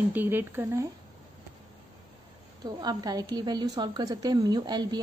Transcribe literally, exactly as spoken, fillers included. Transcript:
Integrate करना है। तो आप directly value solve कर सकते हैं। Mu L B.